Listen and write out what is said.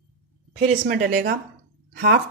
फिर इसमें डलेगा हाफ।